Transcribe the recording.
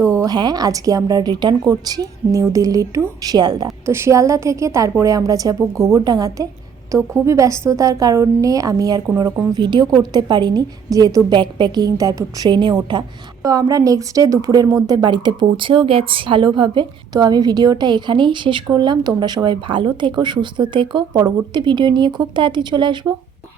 তো হ্যাঁ, আজকে আমরা রিটার্ন করছি নিউ দিল্লি টু শিয়ালদা। তো শিয়ালদা থেকে তারপরে আমরা যাব গোবরডাঙ্গাতে। তো খুবই ব্যস্ততার কারণে আমি আর কোনো রকম ভিডিও করতে পারিনি, যেহেতু ব্যাকপ্যাকিং, তারপর ট্রেনে ওঠা। তো আমরা নেক্সট ডে দুপুরের মধ্যে বাড়িতে পৌঁছেও গেছি ভালোভাবে। তো আমি ভিডিওটা এখানেই শেষ করলাম। তোমরা সবাই ভালো থেকো, সুস্থ থেকো। পরবর্তী ভিডিও নিয়ে খুব তাড়াতাড়ি চলে আসবো।